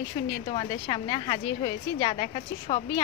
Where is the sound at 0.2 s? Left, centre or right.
Left.